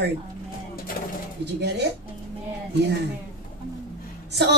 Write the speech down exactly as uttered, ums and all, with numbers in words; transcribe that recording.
Amen. Did you get it? Amen. Yeah. So,